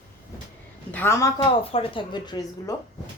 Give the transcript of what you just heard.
ধামাকা অফারে থাকবে ড্রেসগুলো।